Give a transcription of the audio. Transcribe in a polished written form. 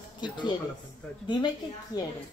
¿Qué quieres? Dime qué quieres.